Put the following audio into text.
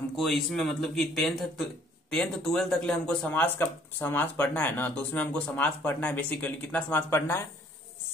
हमको इसमें मतलब कि 10th 12th तक ले हमको समास पढ़ना है ना, तो उसमें हमको समास पढ़ना है। बेसिकली कितना समास पढ़ना है?